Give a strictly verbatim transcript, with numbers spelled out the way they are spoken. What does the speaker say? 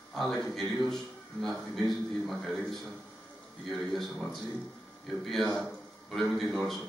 Αλλά και κυρίως να θυμίζει τη Μακαρίτισσα, τη Γεωργία Σαμαρτζή, η οποία μπορεί να μην την γνώρισα.